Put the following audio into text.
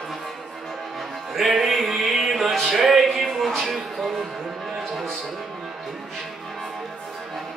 Релігії ночей кипучих, коли гримлять мисливі тучі.